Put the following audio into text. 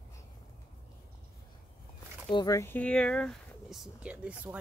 Over here, let me see, get this white.